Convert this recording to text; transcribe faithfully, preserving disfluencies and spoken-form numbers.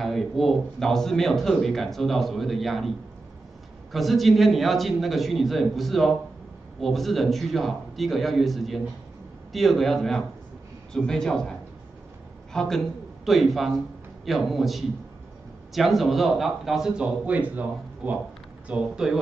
而已，我老师没有特别感受到所谓的压力。可是今天你要进那个虚拟社群，不是哦，我不是人去就好。第一个要约时间，第二个要怎么样？准备教材，还要跟对方要有默契。讲什么时候，老老师走位置哦，哇，走对位。